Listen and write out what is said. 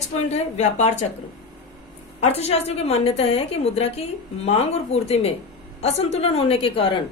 Next point है व्यापार चक्र। अर्थशास्त्रियों की मान्यता है कि मुद्रा की मांग और पूर्ति में असंतुलन होने के कारण।